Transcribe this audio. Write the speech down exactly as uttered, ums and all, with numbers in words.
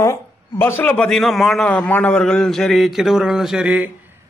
பஸ்ஸில் பார்த்தீங்கன்னா மாண மாணவர்களும் சரி, சிறுவர்களும் சரி.